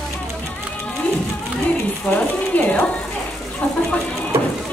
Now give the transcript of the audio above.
비밀이 있어요? 신기해요?